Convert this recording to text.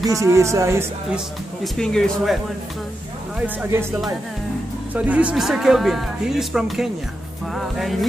Busy, his finger is wet. It's against the light. So this is Mr. Kelvin. He is from Kenya. And he